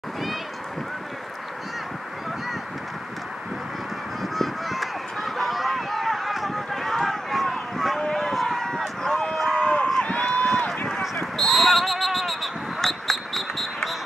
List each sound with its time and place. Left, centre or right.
4.2 s honk: centre
8.1 s a sound: centre
9.6 s run: centre
11.3 s basketball bounce: centre